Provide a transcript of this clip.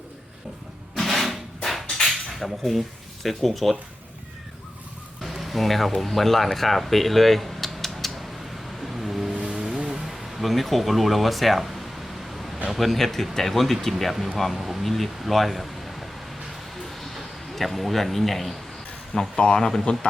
ตำบักหุ่งใส่กุ้งสด ลงนะครับผมเหมือนร้านค้าเป๊ะเลย โอ้โห เบิ่งในโคกก็รู้แล้วว่าแซ่บ แล้วเพิ่นเฮ็ดถึกใจคนที่กินแบบมีความครับผมมีเรียบร้อยแบบนี้ครับ แคบหมูอย่างนี้ใหญ่ น้องตอเนาะเป็นคนต